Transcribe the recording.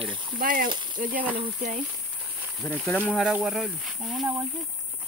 Vaya, llévalo usted ahí. ¿Pero qué le vamos a dar agua, Rolly? En una bolsita.